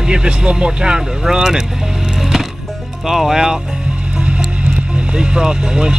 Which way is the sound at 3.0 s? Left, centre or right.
Centre.